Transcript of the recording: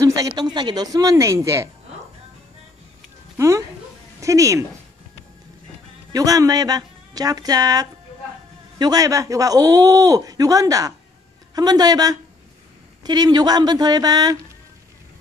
오줌 싸게 똥 싸게 너 숨었네 이제. 응? 채림 요가 한번 해봐. 쫙쫙. 요가 해봐. 요가. 오, 요가 한다. 한 번 더 해봐. 채림 요가 한 번 더 해봐.